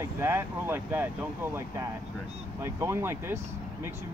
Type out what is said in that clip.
Like that or like that. Don't go like that. Right. Like going like this makes you.